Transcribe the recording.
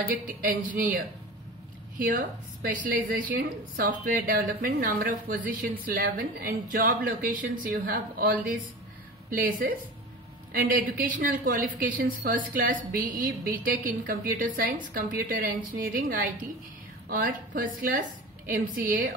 Project engineer. Here specialization software development, number of positions 11, and job locations you have all these places. And educational qualifications first class BE, BTech in computer science, computer engineering, IT, or first class MCA.